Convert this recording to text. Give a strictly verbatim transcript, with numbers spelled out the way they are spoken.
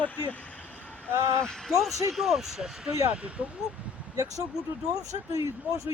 А, довше й довше стояти. Тому, якщо буду довше, то і зможу.